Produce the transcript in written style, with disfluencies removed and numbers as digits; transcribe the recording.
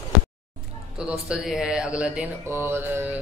तो दोस्तों जी है अगला दिन और।